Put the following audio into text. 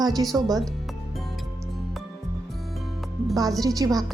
भाजीसोबत बाजरीची भाकरी.